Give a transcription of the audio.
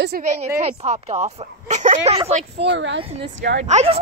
Savannah's head popped off. There's like 4 rats in this yard. I just